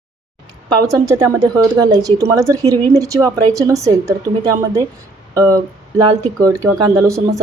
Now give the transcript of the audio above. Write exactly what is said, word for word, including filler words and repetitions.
पाव चमचा त्यामध्ये हळद घालायची. तुम्हाला जर हिरवी मिरची वापरायची नसेल तर तुम्ही त्यामध्ये लाल तिखट किंवा कांदा लसूण मसाला.